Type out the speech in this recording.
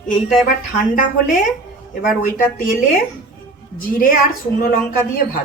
এইটা এবার ঠান্ডা হলে এবার ওইটা তেলে জিরে আর শুকনো লঙ্কা দিয়ে ভাজবো।